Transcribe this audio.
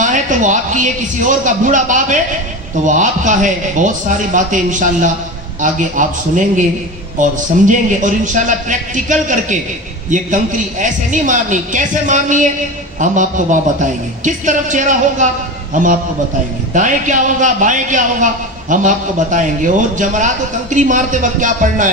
है तो वो आपकी है, किसी और का बूढ़ा बाप है तो वो आपका है। बहुत सारी बातें इंशाअल्लाह आगे आप सुनेंगे और समझेंगे और इंशाअल्लाह प्रैक्टिकल करके ये कंकरी ऐसे नहीं मारनी, कैसे मारनी है हम आपको वहां बताएंगे, किस तरफ चेहरा होगा हम आपको बताएंगे, दाएं क्या होगा बाएं क्या होगा हम आपको बताएंगे, और जमरात कंकरी मारते वक्त क्या पढ़ना है।